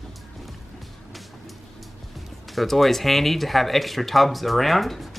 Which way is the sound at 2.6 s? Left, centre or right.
Centre.